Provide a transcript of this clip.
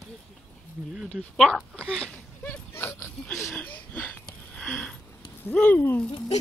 Beautiful. Woo!